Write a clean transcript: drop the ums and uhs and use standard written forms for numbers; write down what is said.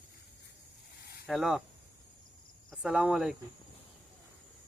Hello, আসসালামু আলাইকুম।